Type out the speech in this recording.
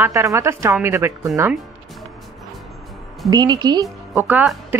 ఆ తర్వాత స్టవ్ మీద పెట్టుకుందాం. దీనికి ఒక 3